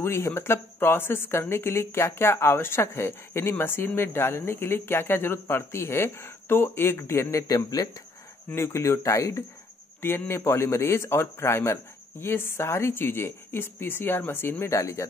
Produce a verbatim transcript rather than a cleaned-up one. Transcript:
है, मतलब प्रोसेस करने के लिए क्या क्या आवश्यक है, यानी मशीन में डालने के लिए क्या क्या जरूरत पड़ती है, तो एक D N A template, nucleotide, D N A polymerase और प्राइमर, ये सारी चीजें इस पीसीआर मशीन में डाली जाती।